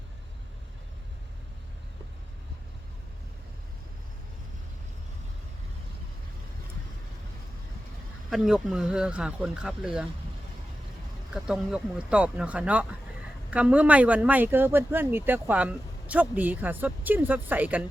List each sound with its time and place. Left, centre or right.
8.3 s speech: centre
11.4 s speech: centre